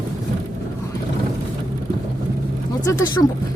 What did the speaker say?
Оце те, що.